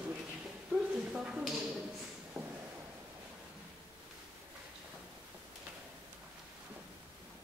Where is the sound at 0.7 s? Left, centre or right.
Centre.